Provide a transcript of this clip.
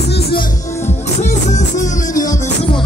Sisi, sisi, sisi, me deɛ me se mo.